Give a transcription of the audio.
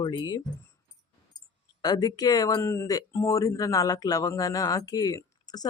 ಅದಕ್ಕೆ ಒಂದು 3ರಿಂದ 4 ಲವಂಗನ ಹಾಕಿ.